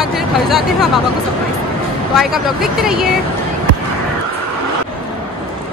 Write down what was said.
घर जाते हैं और बाबा को सरप्राइज। तो आएगा ब्लॉग देखते रहिए।